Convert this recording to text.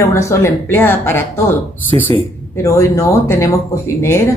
Una sola empleada para todo. Sí, sí. Pero hoy no, tenemos cocineras.